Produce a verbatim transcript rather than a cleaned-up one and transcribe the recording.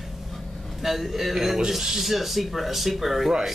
Now, uh, And it was this, this is a sleeper, a sleeper area. Right.